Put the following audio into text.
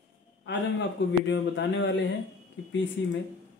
आज हम आपको वीडियो में बताने वाले हैं कि पीसी में।